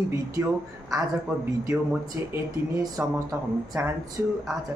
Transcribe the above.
Video, आजको video म चाहिँ यति नै समाप्त हुन चाहन्छु। आज।